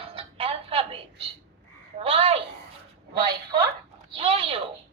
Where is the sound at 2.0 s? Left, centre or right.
Right.